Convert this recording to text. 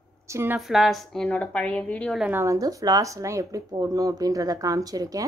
சின்ன ஃப்ளார்ஸ், என்னோடய பழைய வீடியோவில் நான் வந்து ஃப்ளார்ஸ் எல்லாம் எப்படி போடணும் அப்படின்றத காமிச்சிருக்கேன்.